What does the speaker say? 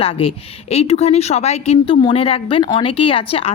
লাগে। এইটুখানি সবাই কিন্তু মনে রাখবেন। অনেকেই আছে।